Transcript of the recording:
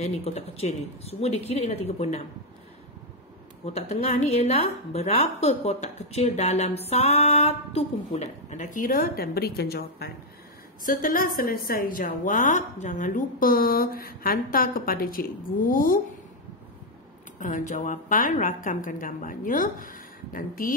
Yang ni kotak kecil ni. Semua dikira ialah 36. Kotak tengah ni ialah berapa kotak kecil dalam satu kumpulan. Anda kira dan berikan jawapan. Setelah selesai jawab, jangan lupa hantar kepada cikgu jawapan, rakamkan gambarnya. Nanti.